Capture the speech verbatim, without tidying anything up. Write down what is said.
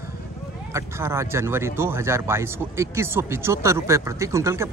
अठारह जनवरी दो हज़ार बाईस को इक्कीस सौ पिचहत्तर रुपये प्रति क्विंटल के।